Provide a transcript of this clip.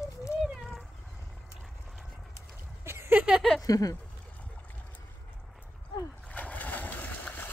Mira.